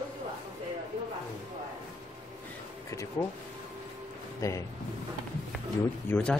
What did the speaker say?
그리고 네, 요 자리.